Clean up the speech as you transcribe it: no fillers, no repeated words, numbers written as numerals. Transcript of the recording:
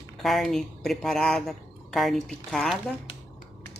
Carne preparada, carne picada.